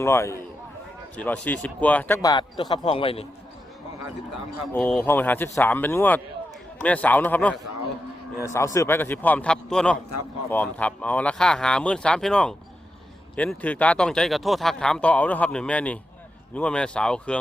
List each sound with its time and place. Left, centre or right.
0.0 s speech: centre
4.7 s speech: centre